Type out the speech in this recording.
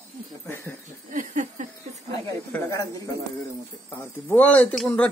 काय काय कुठल्या घरात गेली? अरे ती बोळ आहे तिकडून.